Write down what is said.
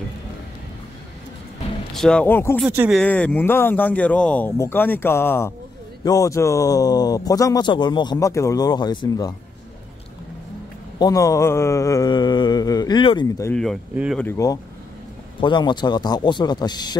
자, 오늘 국수집이 문 닫은 관계로 못 가니까 요 저 포장마차 골목 한 바퀴 돌도록 하겠습니다. 오늘 일요일입니다. 일요일이고 포장마차가 다 옷을 갖다.